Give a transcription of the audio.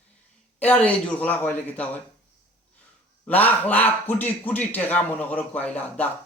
এরারে এই জোর খোলা খাওয়াইলে কিতা হয়? লাখ লাখ কোটি কোটি টাকা মনে করো খুয়াইলা।